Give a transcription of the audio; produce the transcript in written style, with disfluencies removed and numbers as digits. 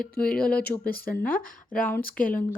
వీడియోలో చూపిస్తున్న round scale ఉంది.